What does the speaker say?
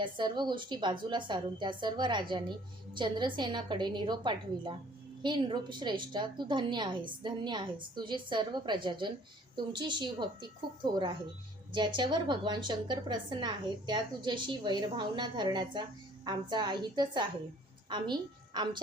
या सर्व गोष्टी बाजूला सारून त्या सर्व राजांनी चंद्रसेनाकडे निरोप पाठविला. हे नृपश्रेष्ठा, तू धन्य आहेस, धन्य आहेस. तुझे सर्व प्रजाजन, तुमची शिवभक्ती खूप थोर आहे. ज्याच्यावर भगवान शंकर प्रसन्न आहेत त्या तुझ्याशी वैरभावना धरण्याचा आमचा अहितच आहे. आम्ही आमच्या.